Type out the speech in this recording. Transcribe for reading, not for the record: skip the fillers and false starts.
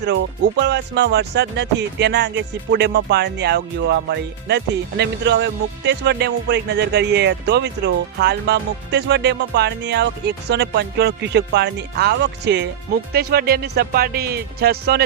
મિત્રો, ઉપરવાસમાં વરસાદ નથી, તેના અંગે સીપુ ડેમમાં પાણીની આવક જોવા મળી નથી. અને મિત્રો, હવે મુક્તેશ્વર ડેમ ઉપર એક નજર કરીએ તો મિત્રો, હાલમાં મુક્તેશ્વર ડેમમાં પાણીની આવક 195 ક્યુસેક પાણીની આવક છે. મુક્તેશ્વર ડેમની સપાટી 600.